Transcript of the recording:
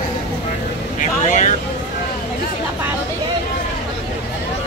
Everywhere. Have you seen that file today?